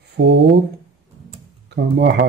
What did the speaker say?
4 comma.